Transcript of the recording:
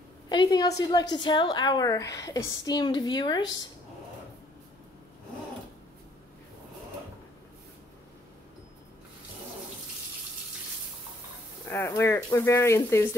Anything else you'd like to tell our esteemed viewers? We're very enthused.